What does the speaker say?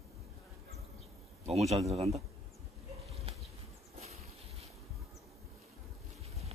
너무 잘 들어간다.